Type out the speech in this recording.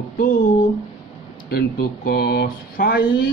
2 into cos phi.